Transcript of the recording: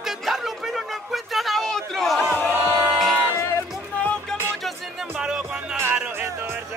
Intentarlo, pero no encuentran a otro. El mundo busca mucho, sin embargo, cuando agarro esto verso.